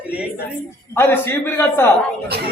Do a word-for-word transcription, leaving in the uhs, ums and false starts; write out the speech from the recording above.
అది చీపురు కట్ట.